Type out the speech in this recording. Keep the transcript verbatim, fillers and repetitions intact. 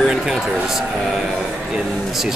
Encounters uh, in season.